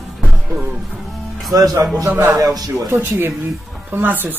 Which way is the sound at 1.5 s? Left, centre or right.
Right.